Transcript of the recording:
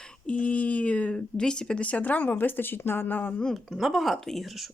І 250 грам вам вистачить ну, на багато іграшок.